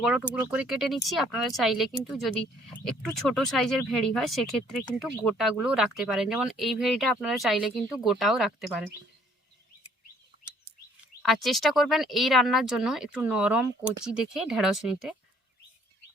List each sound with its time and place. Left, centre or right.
0.0 s speech: centre
11.2 s speech: centre